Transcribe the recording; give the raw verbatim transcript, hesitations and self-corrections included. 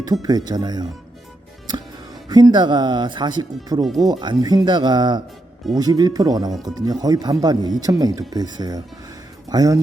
투표했잖아요. 휜다가 사십구 퍼센트고 안 휜다가 오십일 퍼센트가 나왔거든요. 거의 반반이에요. 이천 명이 투표했어요. 과연.